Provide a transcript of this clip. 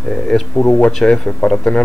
Es puro UHF. Para tener